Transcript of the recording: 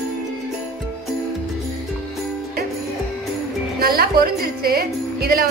நல்லா பொரிஞ்சிருச்சு. இதுல